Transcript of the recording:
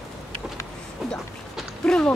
Dobro. Prvo.